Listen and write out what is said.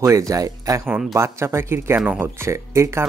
হয়ে যায়। এখন বাচ্চা পাখির কেন হচ্ছে, এর কারণ।